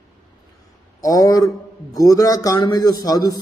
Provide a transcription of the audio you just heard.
और गोधरा कांड में जो साधु